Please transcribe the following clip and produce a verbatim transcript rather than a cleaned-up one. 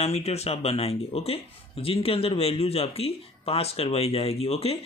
Parameters आप बनाएंगे, okay, जिनके अंदर वैल्यूज आपकी पास करवाई जाएगी, ओके।